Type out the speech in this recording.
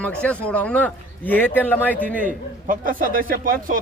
समस्या सोडवणं हे त्यांना माहिती नाही. फक्त सदस्यपद.